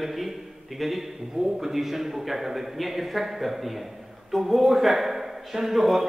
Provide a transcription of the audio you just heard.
की, ठीक है जी, वो पोजीशन को क्या कर देती हैं, इफेक्ट करती हैं। तो वो इफेक्शन जो होती